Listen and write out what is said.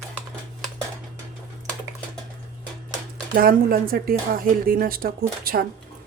लहान मुलांसाठी हा हेल्दी नाश्ता खूप छान.